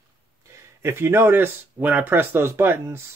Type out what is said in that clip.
If you notice, when I press those buttons,